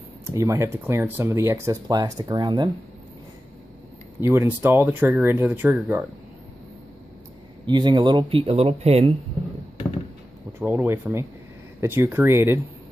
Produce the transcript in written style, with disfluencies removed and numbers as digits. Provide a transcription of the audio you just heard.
You might have to clearance some of the excess plastic around them. You would install the trigger into the trigger guard. Using a little pin, which rolled away from me, that you created.